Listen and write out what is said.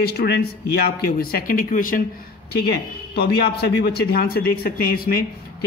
Students, ये आपकी होगी सेकंड इक्वेशन, ठीक है। तो अभी आप सभी बच्चे ध्यान से देख सकते हैं इसमें, ठीक।